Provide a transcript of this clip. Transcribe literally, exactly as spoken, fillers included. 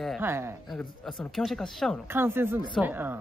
はいはい。なんかそのキョンシー化しちゃうの。感染するんだよね。そう。うん。